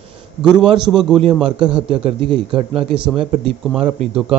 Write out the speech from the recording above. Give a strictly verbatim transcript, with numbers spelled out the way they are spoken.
गुरुवार सुबह गोलियां मारकर हत्या कर दी गई। घटना के समय प्रदीप कुमार अपनी दुकान।